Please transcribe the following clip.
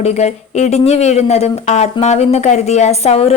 കൾ ഇടിഞ്ഞു വീഴുന്നതും ആത്മാവെന്നു കരുതിയ.